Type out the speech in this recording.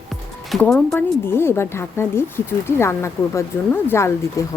গরম পানি দিয়ে এবার ঢাকনা দিয়ে খিচুড়িটি রান্না করবার জন্য জাল দিতে হবে।